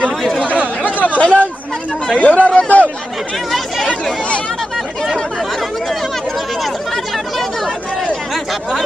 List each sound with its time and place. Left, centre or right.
0.8 s chatter: left
3.5 s chatter: centre